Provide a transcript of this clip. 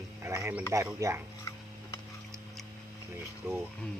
อะไรให้มันได้ทุกอย่าง นี่ดู